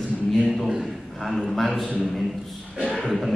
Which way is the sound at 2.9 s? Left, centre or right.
Centre.